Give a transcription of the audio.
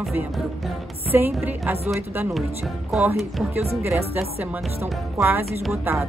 Novembro, sempre às 8 da noite. Corre, porque os ingressos dessa semana estão quase esgotados.